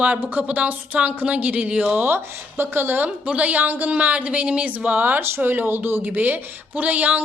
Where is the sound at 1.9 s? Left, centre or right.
Right.